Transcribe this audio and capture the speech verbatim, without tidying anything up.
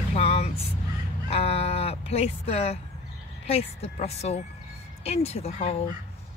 Plants, uh, place the place the Brussels into the hole.